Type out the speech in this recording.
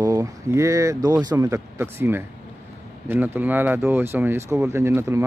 तो ये दो हिस्सों में तकसीम है जन्नतुल मुअल्ला, दो हिस्सों में। इसको बोलते हैं जन्नतुल।